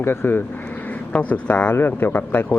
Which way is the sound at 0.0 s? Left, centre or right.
Left.